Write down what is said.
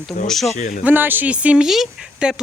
Тому що в нашій сім'ї тепле.